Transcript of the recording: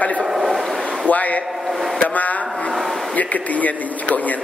Xalifa, waaye dama yëkkati ñenn ñi ci kaw ñenn.